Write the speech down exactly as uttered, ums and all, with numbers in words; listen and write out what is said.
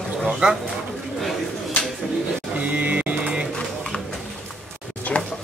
Toga. I... Džepa.